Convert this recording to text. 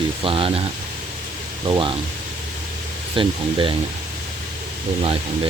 สีฟ้านะฮะ ระหว่าง เส้นของแดงเนี่ย ลวดลายของแดง